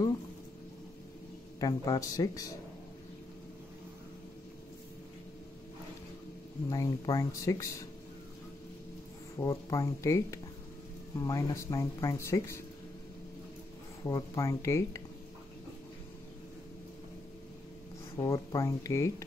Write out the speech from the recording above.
10 power 6, 9.6, 4.8, minus 9.6, 4.8, 4.8.